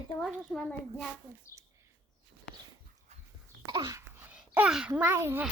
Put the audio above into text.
Ти можеш мене зняти? Майже.